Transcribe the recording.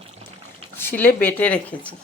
শিলে বেটে রেখেছি।